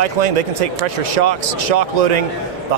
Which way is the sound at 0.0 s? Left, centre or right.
Right.